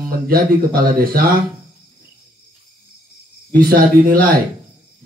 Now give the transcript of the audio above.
Menjadi kepala desa bisa dinilai.